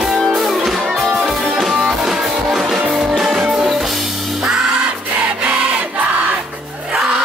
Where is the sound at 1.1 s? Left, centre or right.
Right.